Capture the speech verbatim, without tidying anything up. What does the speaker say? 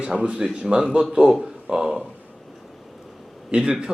잡을 수도 있지만 뭐 또 어, 일일.